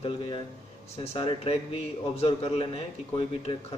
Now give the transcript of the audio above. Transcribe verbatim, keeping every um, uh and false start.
निकल गया है। इसमें सारे ट्रैक भी ऑब्जर्व कर लेने हैं कि कोई भी ट्रैक खराब।